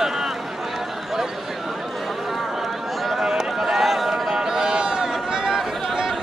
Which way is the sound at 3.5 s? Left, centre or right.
Centre.